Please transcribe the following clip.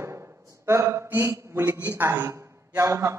तर ती मुलगी आहे. यावरून.